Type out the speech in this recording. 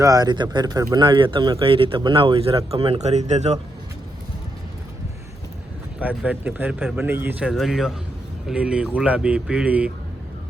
આ રીતે ફેરફેર બનાવીએ. તમે કઈ રીતે બનાવો એ જરાક કમેન્ટ કરી દેજો. ભાત ભાતની ફેરફેર બની ગઈ છે, જોઈ લો, લીલી, ગુલાબી, પીળી.